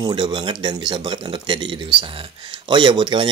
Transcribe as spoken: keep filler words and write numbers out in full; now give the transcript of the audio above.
Mudah banget dan bisa banget untuk jadi ide usaha. Oh ya, buat kalian.